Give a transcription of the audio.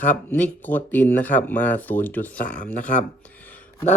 ครับนิโคตินนะครับมา 0.3 นะครับ ด้าน